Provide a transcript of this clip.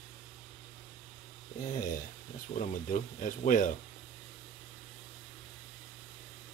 Yeah, that's what I'm gonna do as well.